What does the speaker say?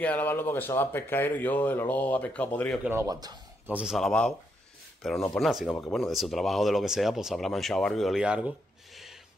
A lavarlo porque se va al pescadero y yo el olor a pescado podrido es que no lo aguanto. Entonces se ha lavado, pero no por nada, sino porque, bueno, de su trabajo, de lo que sea, pues habrá manchado algo y olía algo.